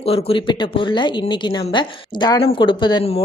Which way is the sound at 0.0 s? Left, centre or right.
Left.